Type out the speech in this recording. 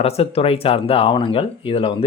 அரசு துறை சார்ந்த ஆவணங்கள் இதில் வந்து.